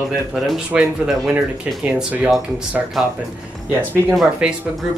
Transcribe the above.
Bit, but I'm just waiting for that winter to kick in so y'all can start copping. Yeah, speaking of our Facebook group,